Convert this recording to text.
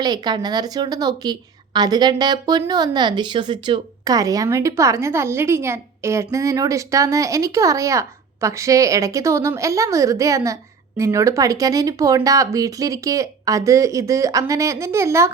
കണ്ണു നിറച്ചുകൊണ്ട് നോക്കി. അത് കണ്ട് പൊന്നു ഒന്ന് നിശ്വസിച്ചു. കരയാൻ വേണ്ടി പറഞ്ഞതല്ലടി ഞാൻ. ഏട്ടന് നിന്നോട് ഇഷ്ടാന്ന് എനിക്കും അറിയാം. പക്ഷേ ഇടയ്ക്ക് തോന്നും എല്ലാം വെറുതെയാന്ന്. നിന്നോട് പഠിക്കാൻ ഇനി പോണ്ട, വീട്ടിലിരിക്ക്, അത് ഇത് അങ്ങനെ നിന്റെ എല്ലാ